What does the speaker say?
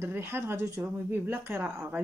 الريحان غادي تعومي به بلا قراءة.